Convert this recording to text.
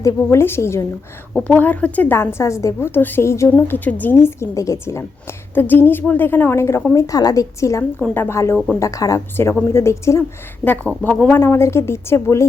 দেবো বলে সেই জন্য উপহার হচ্ছে দানসাজ দেবো, তো সেই জন্য কিছু জিনিস কিনতে গেছিলাম। তো জিনিস বলতে এখানে অনেক রকমের থালা দেখছিলাম, কোনটা ভালো কোনটা খারাপ সেরকমই তো দেখছিলাম। দেখো ভগবান আমাদেরকে দিচ্ছে বলেই।